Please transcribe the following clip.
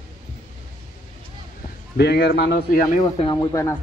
Bien, hermanos y amigos, tengan muy buenas.